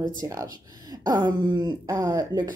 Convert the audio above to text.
Le tirage. Le